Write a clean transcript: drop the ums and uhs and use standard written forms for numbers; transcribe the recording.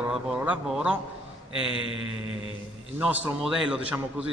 Lavoro, lavoro. Il nostro modello, diciamo così,